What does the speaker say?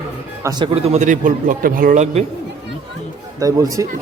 আশা করি তোমাদের এই ব্লগটা ভালো লাগবে, তাই বলছি।